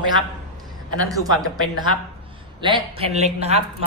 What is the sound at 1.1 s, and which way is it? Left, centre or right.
A man's voice, centre.